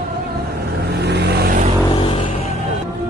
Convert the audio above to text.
(no speech)